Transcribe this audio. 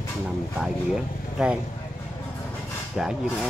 Nằm tại nghĩa trang xã Duyên An.